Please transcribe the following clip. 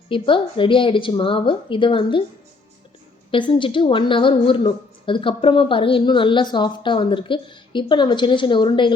இப்போ ரெடி ஆகிடுச்சு மாவு. இதை வந்து பிசைஞ்சிட்டு 1 ஹவர் ஊறணும். அதுக்கப்புறமா பாருங்கள், இன்னும் நல்லா சாஃப்டாக வந்திருக்கு. இப்போ நம்ம சின்ன சின்ன உருண்டைகள்.